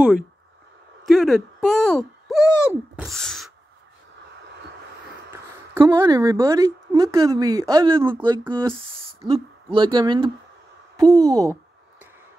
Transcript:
Boy, get it, ball, ball. Come on, everybody, look at me. I look like I'm in the pool.